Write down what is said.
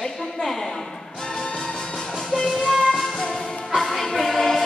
Break 'em down.